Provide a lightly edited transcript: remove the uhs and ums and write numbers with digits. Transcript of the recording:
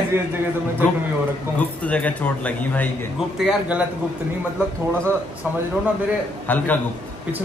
ऐसी जगह से मैं जख्मी हो रखा हूँ। गुप्त जगह चोट लगी भाई के। गुप्त यार गलत गुप्त नहीं, मतलब थोड़ा सा समझ लो ना मेरे हल्का गुप्त।